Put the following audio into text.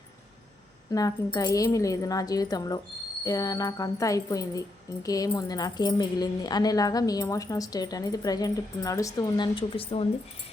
నాకు ఇంకా ఏమీ లేదు నా జీవితంలో, నాకు అంతా అయిపోయింది, ఇంకేముంది, నాకేం మిగిలింది అనేలాగా మీ ఎమోషనల్ స్టేట్ అనేది ప్రజెంట్ ఇప్పుడు నడుస్తూ ఉందని చూపిస్తూ ఉంది.